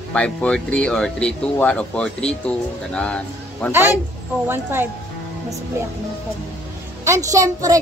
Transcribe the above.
543 or 321 or 432, ganon. 1.5. And, oh, 1.5. Masukli ako ng 5. And syempre,